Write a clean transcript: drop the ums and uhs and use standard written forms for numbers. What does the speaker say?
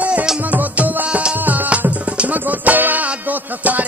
मंगो दुआ दोस्त सारे।